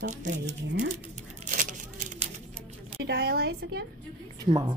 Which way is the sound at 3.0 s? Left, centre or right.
Right.